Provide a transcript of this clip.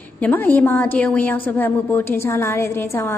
မြန်မာရေးမှာ တရုတ်ဝင်ရောက်စွက်ဖက်မှုပိုထင်ရှားလာတဲ့သတင်းကြောင့်။